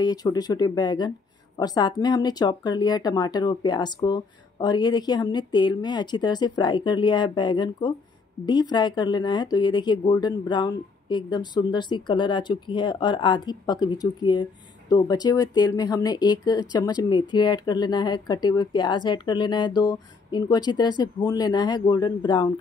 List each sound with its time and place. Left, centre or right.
0.0 s speech: centre